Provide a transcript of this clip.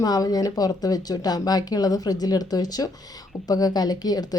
മാവ് ഞാൻ പുറത്ത് വെച്ചു കേട്ടോ. ബാക്കിയുള്ളത് ഫ്രിഡ്ജിലെടുത്ത് വെച്ചു. ഉപ്പൊക്കെ കലക്കി എടുത്ത്.